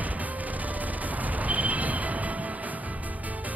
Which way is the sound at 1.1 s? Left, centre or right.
Right.